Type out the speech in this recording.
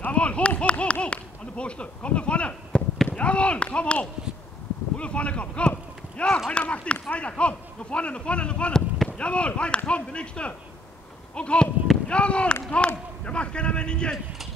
Jawohl, hoch, hoch, hoch, hoch. An der Poste. Komm nach vorne. Jawohl, komm hoch. Und nach vorne komm, komm. Ja, weiter, macht nichts, weiter, komm. Nach vorne, nach vorne, nach vorne. Jawohl, weiter, komm, der Nächste. Und komm. Jawohl, und komm. Der macht keiner mehr nicht jetzt.